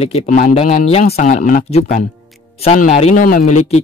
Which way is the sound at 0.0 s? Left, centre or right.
Left.